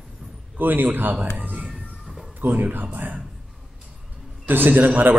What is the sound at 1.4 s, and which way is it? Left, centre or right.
Music, right.